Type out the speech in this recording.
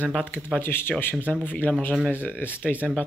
Zębatkę 28 zębów, ile możemy z tej zębatki.